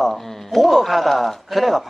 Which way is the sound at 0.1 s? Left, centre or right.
Centre.